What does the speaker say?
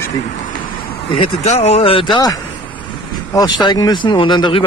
Ich hätte da aussteigen müssen und dann darüber.